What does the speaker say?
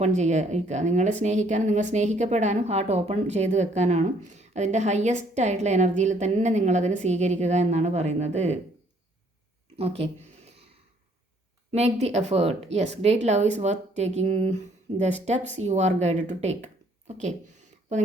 ചെയ്യുക. നിങ്ങളെ സ്നേഹിക്കാനും നിങ്ങൾ സ്നേഹിക്കപ്പെടാനും ഹാർട്ട് ഓപ്പൺ ചെയ്ത് വെക്കാനാണ്. അതിന്റെ ഹയ്യസ്റ്റ് ആയിട്ടുള്ള എനർജിയിൽ തന്നെ നിങ്ങളതിനെ സ്വീകരിക്കുക എന്നാണ് പറയുന്നത്. Okay, make the effort. Yes, great love is worth taking the steps you are guided to take. Okay. അപ്പോൾ.